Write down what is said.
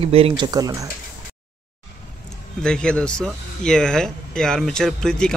Bearing check कर लेना है। देखिए दोस्तों, ये है ये आर्मेचर प्रीति।